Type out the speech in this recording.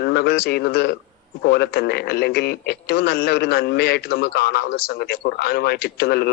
നന്മകൾ ചെയ്യുന്നത് പോലെ തന്നെ, അല്ലെങ്കിൽ ഏറ്റവും നല്ല ഒരു നന്മയായിട്ട് നമുക്ക് കാണാവുന്ന ഒരു സംഗതി ഖുർആനുമായിട്ട് ഏറ്റവും നല്ലൊരു.